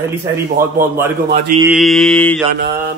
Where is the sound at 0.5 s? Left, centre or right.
Right.